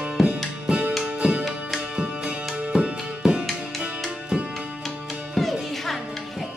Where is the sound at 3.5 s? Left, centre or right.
Centre.